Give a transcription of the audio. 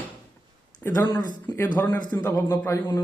এ ধরনের চিন্তাভাবনা প্রায় মনের।